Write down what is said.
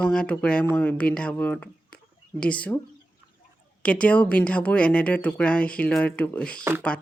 ভঙা টুকুৰাই মই বিন্ধাবোৰত দিছোঁ। কেতিয়াও বিন্ধাবোৰ এনেদৰে টুকুৰা শিলৰ পাত।